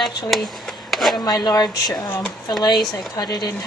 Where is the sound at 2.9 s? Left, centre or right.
Left.